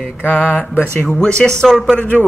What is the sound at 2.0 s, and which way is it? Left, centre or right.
Mantra, left.